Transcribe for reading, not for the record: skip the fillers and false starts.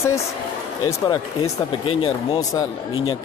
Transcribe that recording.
Es para esta pequeña hermosa, la niña.